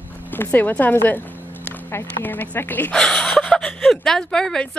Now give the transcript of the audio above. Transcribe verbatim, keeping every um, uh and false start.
Let's see, what time is it? five P M exactly. That's perfect.